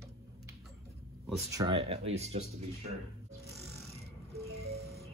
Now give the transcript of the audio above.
Let's try it at least just to be sure.